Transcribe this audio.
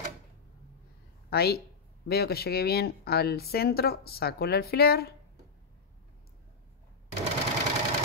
Ahí veo que llegué bien al centro, saco el alfiler.